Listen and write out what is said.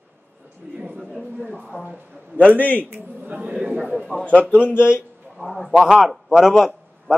જલ્દી. શત્રુંજય પહાડ, પર્વત.